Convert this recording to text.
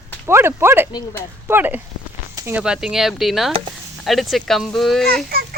போடு போடு போடு. இங்கே பார்த்தீங்க அப்படின்னா அடித்த கம்பு.